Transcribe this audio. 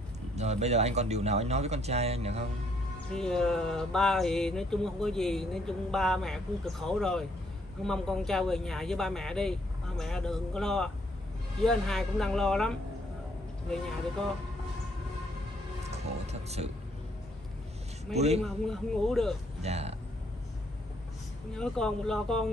Rồi bây giờ anh còn điều nào anh nói với con trai anh được không? Thì ba thì nói chung không có gì, nói chung ba mẹ cũng cực khổ rồi, mong con trai về nhà với ba mẹ đi, ba mẹ đừng có lo. Với anh hai cũng đang lo lắm, về nhà đi con. Khổ thật sự. Mấy đêm mà không ngủ được. Dạ. Nhớ con, lo con.